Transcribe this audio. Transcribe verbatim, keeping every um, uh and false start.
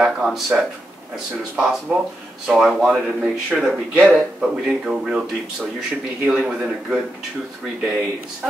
Back on set as soon as possible. So I wanted to make sure that we get it, but we didn't go real deep. So you should be healing within a good two, three days.